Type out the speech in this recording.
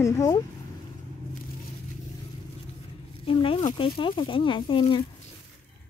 Hình thú. Em lấy một cây khác cho cả nhà xem nha.